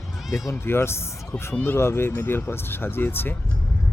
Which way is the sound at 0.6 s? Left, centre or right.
Left.